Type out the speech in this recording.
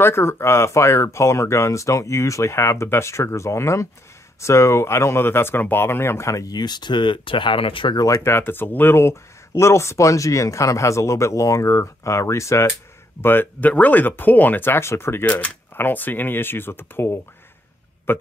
Striker fired polymer guns don't usually have the best triggers on them. So I don't know that that's going to bother me. I'm kind of used to having a trigger like that that's a little spongy and kind of has a little bit longer reset. But really the pull on it's actually pretty good. I don't see any issues with the pull. But